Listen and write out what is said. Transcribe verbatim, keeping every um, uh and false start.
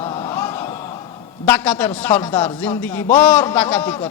ডাকাতের সর্দার, জিন্দিগি ভর ডাকাতি করে।